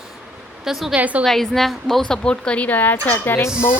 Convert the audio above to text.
તો શું કહેશો ગાઈઝને? બહુ સપોર્ટ કરી રહ્યા છે અત્યારે. બહુ.